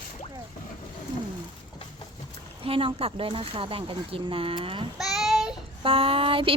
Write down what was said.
ให้น้องตักด้วยนะคะ แบ่งกันกินนะ ไป บายพี่